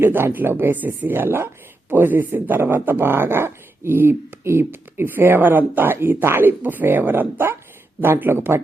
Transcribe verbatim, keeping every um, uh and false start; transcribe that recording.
దాంట్లో వేసేసేయాల. పోసేసిన తర్వాత బాగా ఈ ఈ ఫ్లేవర్ అంతా, ఈ తాళింపు ఫ్లేవర్ అంతా దాంట్లోకి పట్టి.